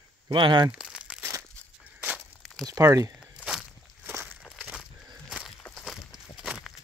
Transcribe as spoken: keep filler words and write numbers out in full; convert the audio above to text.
Come on, hon. Let's party.